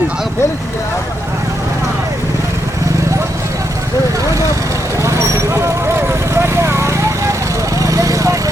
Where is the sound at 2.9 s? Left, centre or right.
Right.